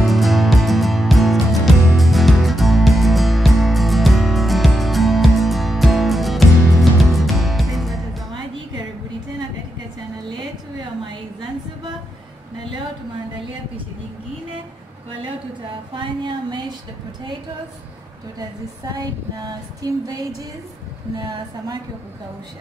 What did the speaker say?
Watazamaji, karibuni tena katika channel yetu ya My Zanzibar, na leo tumeandalia pishi jingine. Kwa leo tutafanya mashed potatoes, tutaziside na steamed veggies na samaki wa kukausha.